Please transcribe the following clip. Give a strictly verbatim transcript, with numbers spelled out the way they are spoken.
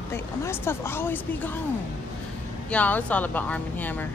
They, my stuff always be gone. Y'all, it's all about Arm and Hammer.